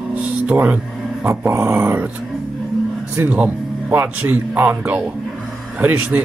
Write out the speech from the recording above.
Torn Apart. Синглом «Падший ангел». Грішний.